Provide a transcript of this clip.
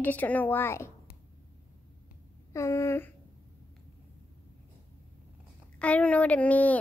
Just don't know why. I don't know what it means.